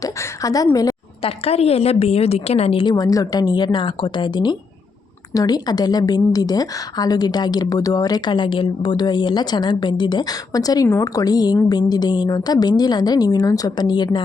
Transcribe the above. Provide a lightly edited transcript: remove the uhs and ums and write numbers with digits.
ಅದಾದಮೇಲೆ ತರಕಾರಿ ಎಲ್ಲ ಬೇಯೋದಕ್ಕೆ ನಾನಿಲ್ಲಿ ಒಂದು ಲೋಟ ನೀರನ್ನ ಹಾಕೋತಾ ಇದ್ದೀನಿ. ನೋಡಿ, ಅದೆಲ್ಲ ಬೆಂದಿದೆ. ಆಲೂಗೆಡ್ಡೆ ಆಗಿರ್ಬೋದು, ಅವರೆಕಾಳಾಗಿರ್ಬೋದು, ಎಲ್ಲ ಚೆನ್ನಾಗಿ ಬೆಂದಿದೆ. ಒಂದ್ಸರಿ ನೋಡ್ಕೊಳ್ಳಿ ಹೆಂಗೆ ಬೆಂದಿದೆ ಏನು ಅಂತ. ಬೆಂದಿಲ್ಲ ಅಂದರೆ ನೀವು ಇನ್ನೊಂದು ಸ್ವಲ್ಪ ನೀರನ್ನ.